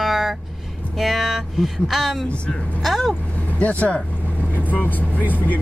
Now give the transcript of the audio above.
Yeah. Oh. Yes, sir. And folks, please forgive